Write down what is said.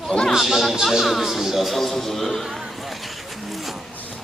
경기 시간이 지연되고 있습니다. 선수들.